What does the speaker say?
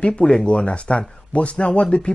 Pipul dɛn go ɔndastand. But now what the people